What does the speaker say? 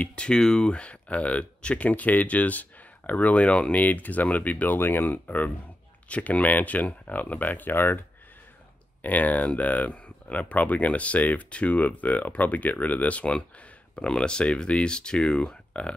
Two chicken cages I really don't need because I'm going to be building a chicken mansion out in the backyard. And I'm probably going to save two of the, I'll probably get rid of this one, but I'm going to save these two.